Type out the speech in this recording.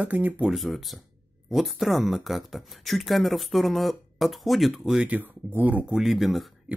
Так и не пользуются. Вот странно как-то. Чуть камера в сторону отходит у этих гуру Кулибиных и